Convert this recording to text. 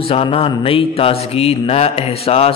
रोज़ाना नई ताज़गी, नया एहसास।